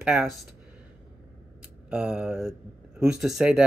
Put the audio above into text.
Past. Who's to say that?